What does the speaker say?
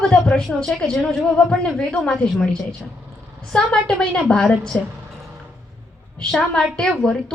બધા પ્રશ્નો છે કે જેનો જવાબ આપણને વેદોમાંથી જ મળી જાય છે. શા માટે મહિના 12 જ છે? શા માટે?